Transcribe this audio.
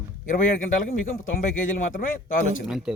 27 క్వింటాలకి మీకు 90 కేజీలు మాత్రమే తాలు వచ్చింది. అంతే.